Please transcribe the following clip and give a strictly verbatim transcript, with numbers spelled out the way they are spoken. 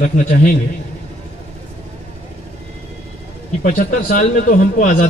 रखना चाहेंगे कि पचहत्तर साल में तो हमको आज़ादी।